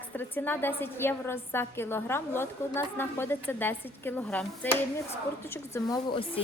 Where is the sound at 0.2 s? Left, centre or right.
Centre.